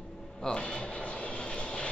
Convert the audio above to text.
Oh.